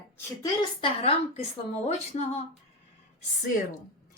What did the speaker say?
400 грам кисломолочного сиру.